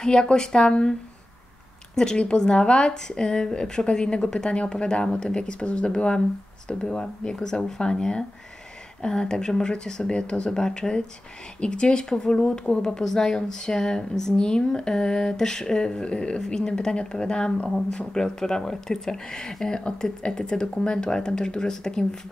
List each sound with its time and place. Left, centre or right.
0.0 s a woman's voice: left
2.0 s a woman's voice: left